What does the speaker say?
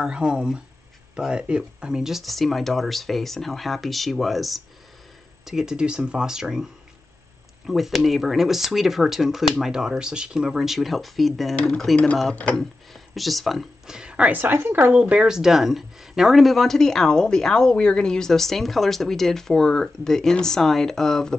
Our home. But I mean, just to see my daughter's face and how happy she was to get to do some fostering with the neighbor. And it was sweet of her to include my daughter. So she came over and she would help feed them and clean them up, and it was just fun. All right, so I think our little bear's done. Now we're going to move on to the owl. The owl, we are going to use those same colors that we did for the inside of the